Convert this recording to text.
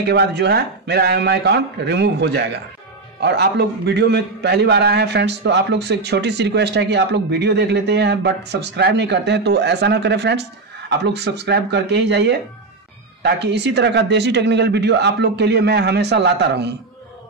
के बाद जो है मेरा MI account remove हो जाएगा। और आप लोग वीडियो में पहली बार आए हैं फ्रेंड्स, तो आप लोग से एक छोटी सी रिक्वेस्ट है कि आप लोग वीडियो देख लेते हैं बट सब्सक्राइब नहीं करते हैं, तो ऐसा ना करें फ्रेंड्स, आप लोग सब्सक्राइब करके ही जाइए ताकि इसी तरह का देसी टेक्निकल वीडियो आप लोग के लिए मैं हमेशा लाता रहूँ।